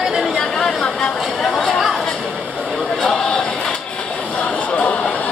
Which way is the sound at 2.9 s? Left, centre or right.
Centre.